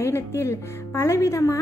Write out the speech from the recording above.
பயணத்தில் பலவிதமான.